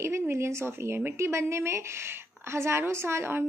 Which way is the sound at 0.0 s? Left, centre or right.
Right.